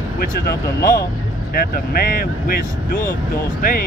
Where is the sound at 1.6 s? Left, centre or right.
Left.